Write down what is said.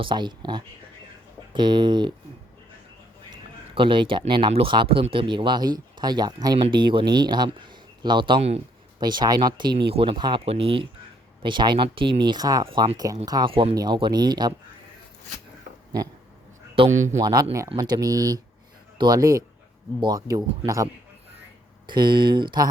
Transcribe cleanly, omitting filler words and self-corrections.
ใส่นะ คือ ก็เลยจะแนะนำลูกค้าเพิ่มเติมอีกว่าเฮ้ยถ้าอยากให้มันดีกว่านี้นะครับ เราต้องไปใช้น็อตที่มีคุณภาพกว่านี้ ไปใช้น็อตที่มีค่าความแข็งค่าความเหนียวกว่านี้ครับ เนี่ย ตรงหัวน็อตเนี่ยมันจะมี ตัวเลขบอกอยู่นะครับ คือถ้า